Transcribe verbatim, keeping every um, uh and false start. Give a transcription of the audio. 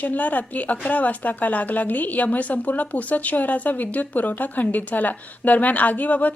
रात्री अकरा वाजता काल आग लागली. यामुळे संपूर्ण पुसद शहराचा विद्युत पुरवठा खंडित झाला. दरम्यान आगीबाबत.